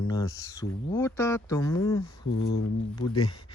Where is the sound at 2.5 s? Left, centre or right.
Left.